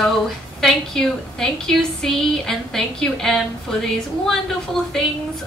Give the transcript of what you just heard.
So thank you C and thank you M for these wonderful things.